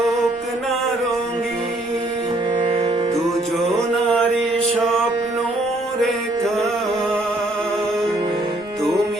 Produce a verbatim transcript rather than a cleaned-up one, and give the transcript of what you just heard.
হোক না রঙিন, দুজনারই স্বপ্ন রেখা। তুমি।